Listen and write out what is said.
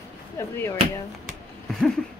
Of the Oreo.